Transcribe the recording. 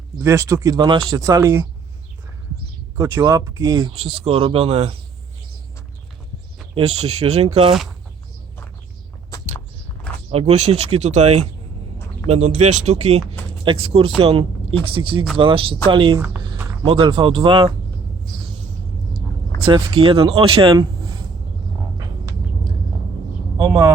Dwie sztuki 12 cali. Kocie łapki, wszystko robione. Jeszcze świeżynka. A głośniczki tutaj będą dwie sztuki. Excursion XXX 12 cali, model V2, cewki 1.8. Oma.